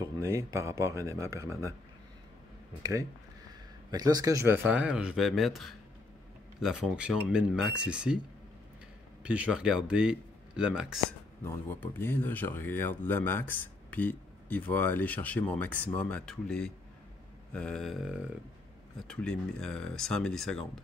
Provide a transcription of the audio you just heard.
Tourner par rapport à un aimant permanent. OK? Fait que là, ce que je vais faire, je vais mettre la fonction minmax ici, puis je vais regarder le max. Là, on ne le voit pas bien, là. Je regarde le max, puis il va aller chercher mon maximum à tous les 100 millisecondes.